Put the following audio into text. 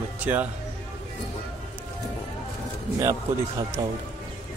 बच्चा मैं आपको दिखाता हूँ।